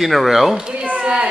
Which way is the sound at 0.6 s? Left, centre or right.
Right.